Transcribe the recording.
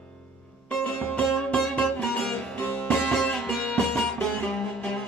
(no speech)